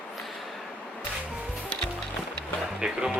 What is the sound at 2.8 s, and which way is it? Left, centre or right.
Speech, centre.